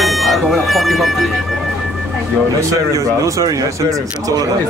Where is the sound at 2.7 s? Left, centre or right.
Right.